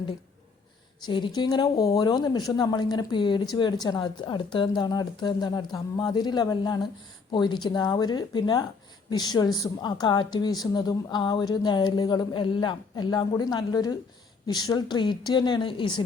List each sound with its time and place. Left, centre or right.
1.0 s a woman's voice: centre